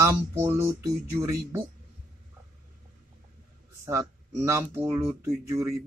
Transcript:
67.000. 67.000.